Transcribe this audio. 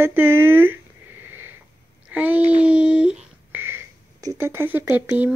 嗨，知道他是 baby。